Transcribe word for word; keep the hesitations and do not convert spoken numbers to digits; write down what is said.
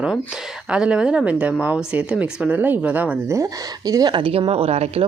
அதில் வந்து நம்ம இந்த மாவு சேர்த்து மிக்ஸ் பண்ணதில் இவ்வளோ தான் வந்தது. இதுவே அதிகமாக ஒரு அரை கிலோ.